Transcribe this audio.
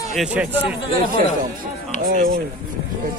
Erkək dişi. Erkək hamısı. Ay, o.